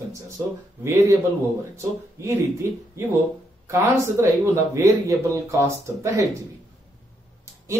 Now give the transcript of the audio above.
Expenses, variable overheads, ಈ ರೀತಿ ಇವು ಕಾಣಿಸಿದ್ರೆ ಇವು ವೇರಿಯಬಲ್ ಕಾಸ್ಟ್ ಅಂತ ಹೇಳ್ತೀವಿ.